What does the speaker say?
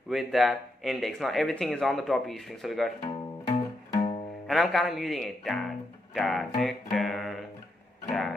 With that index. Now everything is on the top E string, so we got, and I'm kind of muting it. Da da da da da.